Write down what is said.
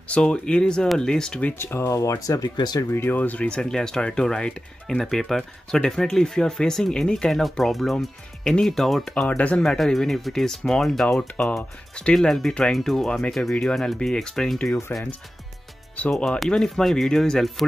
So here is a list which WhatsApp requested videos recently I started to write in the paper. So definitely if you are facing any kind of problem, any doubt, doesn't matter even if it is small doubt, still I'll be trying to make a video and I'll be explaining to you friends. So even if my video is helpful